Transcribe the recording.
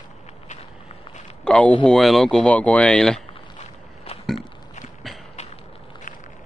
Kauhuelokuva kuin eilen.